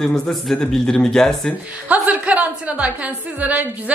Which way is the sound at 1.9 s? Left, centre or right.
Right.